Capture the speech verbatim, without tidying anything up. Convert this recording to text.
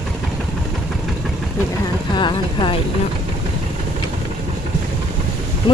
นี่ก็หานค้าหานขายอีกเนาะ.